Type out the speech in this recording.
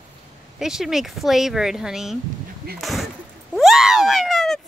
They should make flavored honey. Wow, my God, that's